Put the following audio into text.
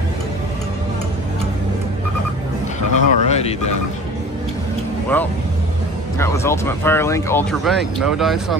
Alrighty then. Well, that was Ultimate Firelink Ultrabank. No dice on